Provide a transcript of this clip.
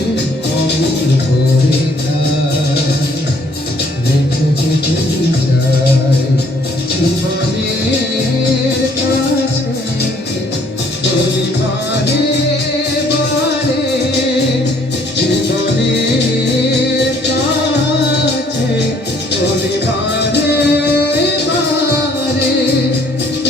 অমর করে তাই রেখে যেতে চাই জীবনের কাছে বলি বারে বারে, জীবনের কাছে বলি বারে বারে।